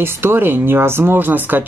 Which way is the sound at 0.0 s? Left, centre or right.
Right.